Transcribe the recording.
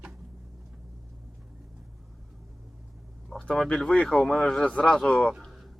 Автомобіль виїхав, у мене вже зразу.